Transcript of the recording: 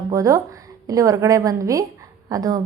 ಆಗ್ಬೋದು. ಇಲ್ಲಿ ಹೊರಗಡೆ ಬಂದ್ವಿ. ಅದು.